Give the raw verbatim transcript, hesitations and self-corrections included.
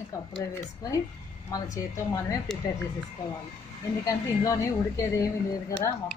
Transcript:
కప్పులో వేసుకొని మన చేతితో మనమే ప్రిపేర్ చేసేసుకోవాలి. ఎందుకంటే ఇందులోనే ఉడికేది ఏమీ లేదు కదా.